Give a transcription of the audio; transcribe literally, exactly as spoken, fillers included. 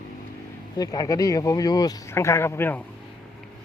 บรรยากาศก็ดีครับผมอยู่สังขะครับพี่น้อง